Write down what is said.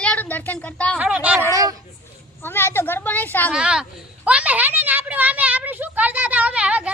લેડો દર્શન કરતા આવો. અમે આ તો ગરબા નહીં સારું. અમે હેડે ને આપણે શું કરતા હતા, અમે હવે.